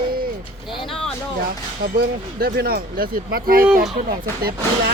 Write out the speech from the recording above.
แน่นอนโล เดี๋ยวถ้าเบิ้งเด้อพี่น้องเดี๋ยวสิมาไทยตอนเพิ่นออกสเต็ปลีลา